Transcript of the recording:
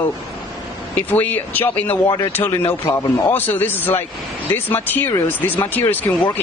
If we drop in the water, totally no problem. Also, this is like these materials can work.